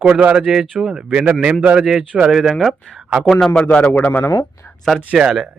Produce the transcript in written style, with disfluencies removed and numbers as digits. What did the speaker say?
Code ద్వారా చేయొచ్చు, vendor name ద్వారా చేయొచ్చు, అదేవిధంగా అకౌంట్ నెంబర్ ద్వారా కూడా మనము సెర్చ్ చేయాలి.